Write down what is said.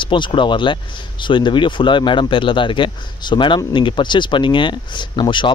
Response கூட வரல. So இந்த வீடியோ ஃபுல்லாகவே மேடம் பேரில் தான் இருக்கேன். ஸோ மேடம், நீங்கள் பர்ச்சேஸ் பண்ணிங்க நம்ம ஷாப்.